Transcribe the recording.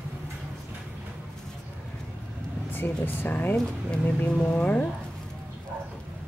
Let's see the side. Yeah, maybe more.